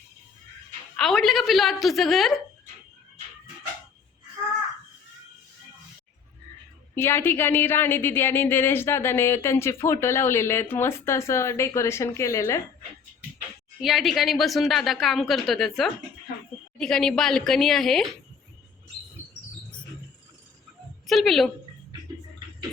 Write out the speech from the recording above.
आवडलं का पिलू आज तुझं घर? या ठिकाणी राणी दिदी आणि दिनेश दादाने त्यांचे फोटो लावलेले आहेत. मस्त असं डेकोरेशन केलेलं आहे. या ठिकाणी बसून दादा काम करतो त्याचं. या ठिकाणी बाल्कनी आहे. चल पिलू.